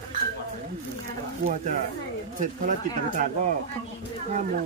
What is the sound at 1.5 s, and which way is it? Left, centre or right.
Speech, right.